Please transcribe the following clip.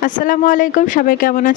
আসসালামু আলাইকুম, সবাই কেমন আছেন?